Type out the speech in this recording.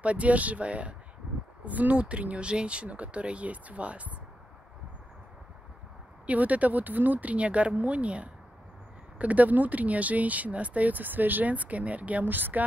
Поддерживая внутреннюю женщину, которая есть в вас. И вот эта вот внутренняя гармония, когда внутренняя женщина остается в своей женской энергии, а мужская